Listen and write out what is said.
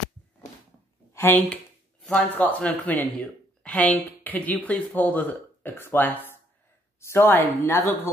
Hank, Flying Scotsman of Queen and Hugh. Hank, could you please pull the Express? So I've never pulled.